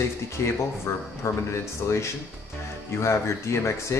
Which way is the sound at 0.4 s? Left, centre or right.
Left.